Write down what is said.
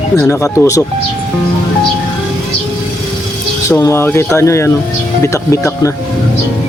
Na nakatusok. So makikita nyo yan, oh, bitak-bitak na.